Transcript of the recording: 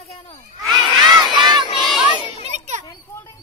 తాగాను. నేను cool drink.